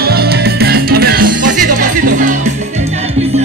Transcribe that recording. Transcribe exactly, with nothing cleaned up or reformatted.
A ver, pasito, pasito.